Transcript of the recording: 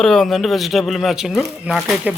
ఉందండి vegetable matching. నాకైతే.